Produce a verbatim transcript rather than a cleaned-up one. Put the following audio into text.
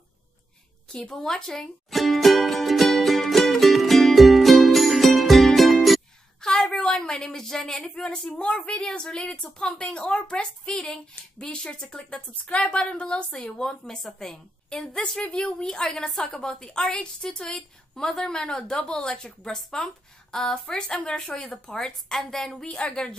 Keep on watching! Hi everyone, my name is Jenny, and if you want to see more videos related to pumping or breastfeeding, be sure to click that subscribe button below so you won't miss a thing. In this review, we are gonna talk about the R H two two eight Mother Manual Double Electric Breast Pump. Uh, first, I'm gonna show you the parts, and then we are gonna